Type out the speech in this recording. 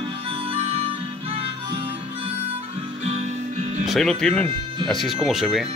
Pues ahí lo tienen, así es como se ve.